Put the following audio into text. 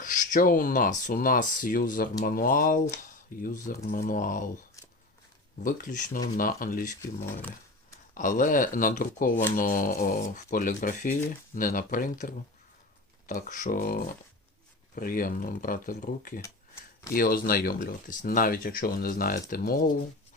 Що у нас? У нас user manual. User manual. Виключно на англійській мові. Але надруковано в поліграфії, не на принтеру. Так що приємно брати в руки і ознайомлюватись. Навіть якщо ви не знаєте мову.